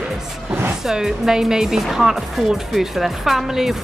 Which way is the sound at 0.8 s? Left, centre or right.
Centre.